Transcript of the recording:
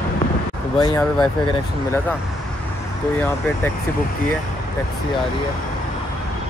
तो भाई यहाँ पे वाईफाई कनेक्शन मिला था, तो यहाँ पे टैक्सी बुक की है, टैक्सी आ रही है।